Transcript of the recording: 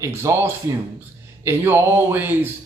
exhaust fumes, and you're always